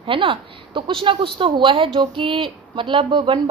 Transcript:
है ना। तो कुछ ना कुछ तो हुआ है जो कि मतलब वन।